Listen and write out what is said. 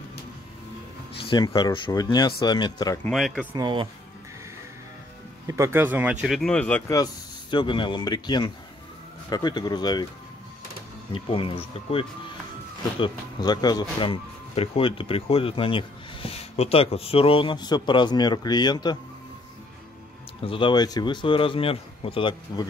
Всем хорошего дня, с вами Трак Майка снова. И показываем очередной заказ стеганый ламбрекен. Какой-то грузовик. Не помню уже какой. Что-то заказов прям приходит и приходит на них. Вот так вот, все ровно, все по размеру клиента. Задавайте вы свой размер. Вот так выглядит.